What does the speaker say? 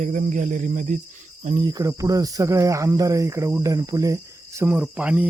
एकदम गॅलरीमध्येच. आणि इकडं पुढं सगळं अंधार आहे, इकडं उड्डाण फुले, समोर पाणी.